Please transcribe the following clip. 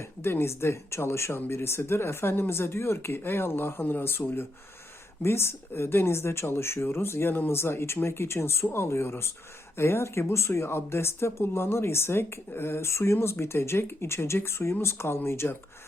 Denizde çalışan birisidir. Efendimiz'e diyor ki ey Allah'ın Resulü, biz denizde çalışıyoruz, yanımıza içmek için su alıyoruz. Eğer ki bu suyu abdeste kullanır isek suyumuz bitecek, içecek suyumuz kalmayacak.